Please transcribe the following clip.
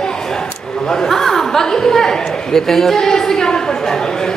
हाँ, बाकी तो है। उससे क्या फर्क पड़ता है?